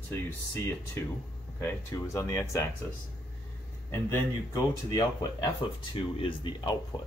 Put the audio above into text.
Until you see a 2, okay? 2 is on the x-axis. And then you go to the output. F of 2 is the output.